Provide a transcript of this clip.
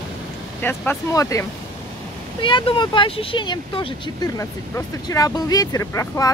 Сейчас посмотрим. Ну, я думаю, по ощущениям тоже 14. Просто вчера был ветер и прохладно.